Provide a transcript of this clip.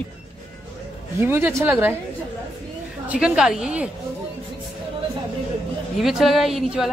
ये भी मुझे अच्छा लग रहा है, चिकनकारी है ये भी अच्छा लग रहा है, ये नीचे वाला।